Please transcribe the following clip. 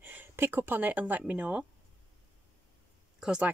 Pick up on it and let me know. Because like